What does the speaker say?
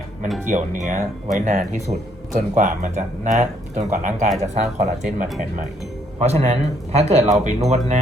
มันเกี่ยวเนื้อไว้นานที่สุด จนกว่าร่างกายจะสร้างคอลลาเจนมาแทนใหม่ เพราะฉะนั้นถ้าเกิดเราไปนวดหน้า